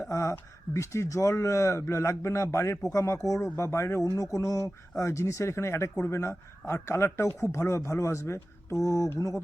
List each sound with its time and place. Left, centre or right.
0.0 s speech: left